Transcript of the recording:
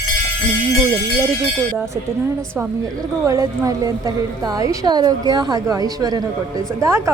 ನಿಮಗೂ ಎಲ್ಲರಿಗೂ ಕೂಡ ಸತ್ಯನಾರಾಯಣ ಸ್ವಾಮಿ ಎಲ್ಲರಿಗೂ ಒಳ್ಳೇದು ಮಾಡಲಿ ಅಂತ ಹೇಳ್ತಾ, ಆಯುಷ, ಆರೋಗ್ಯ ಹಾಗೂ ಐಶ್ವರ್ಯನ ಕೊಟ್ಟು ಸದಾ.